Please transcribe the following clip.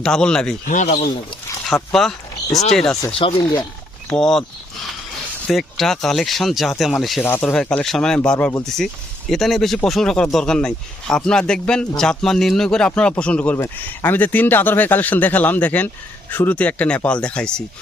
Double নাভি। হ্যাঁ, double নেবে। হাত পা স্ট্রেট আছে। সব ইন্ডিয়ান। প্রত্যেকটা কালেকশন যাতে মানে সেরা। আতর ভাই কালেকশন মানে আমি বারবার বলতেছি, এটা নিয়ে বেশি প্রশংসা করার দরকার নাই। আপনারা দেখবেন, জাতমান নির্ণয় করে আপনারা প্রশংসা করবেন। আমি যে তিনটা আতর ভাই কালেকশন দেখালাম, দেখেন শুরুতে একটা নেপাল দেখাইছি।